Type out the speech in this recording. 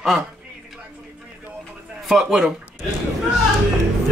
Fuck with him.